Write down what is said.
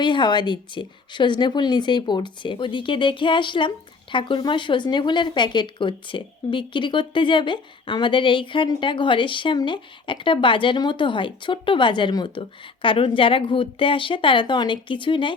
হাওয়া দিচ্ছে, সজনে ফুল নিচেই পড়ছে। ওদিকে দেখে আসলাম ঠাকুরমা সজনে ফুলের প্যাকেট করছে, বিক্রি করতে যাবে। আমাদের এইখানটা ঘরের সামনে একটা বাজার মতো হয়, ছোট্ট বাজার মতো, কারণ যারা ঘুরতে আসে তারা তো অনেক কিছুই নেয়।